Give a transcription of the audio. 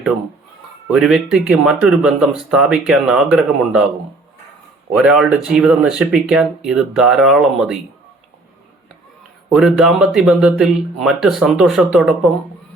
ഒരു വ്യക്തിക്ക് മറ്റൊരു ബന്ധം സ്ഥാപിക്കാൻ ആഗ്രഹമുണ്ടാകും. ഒരാളുടെ ജീവിതം നശിപ്പിക്കാൻ ഇത് ധാരാളം മതി. ഒരു ദാമ്പത്യ ബന്ധത്തിൽ മറ്റ് സന്തോഷത്തോടൊപ്പം.